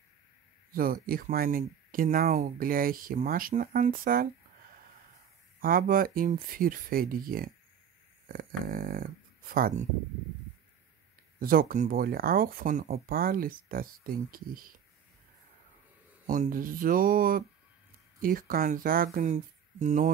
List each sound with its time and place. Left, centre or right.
0.7 s speech: right
5.6 s speech: right
11.3 s speech: right
16.3 s speech: right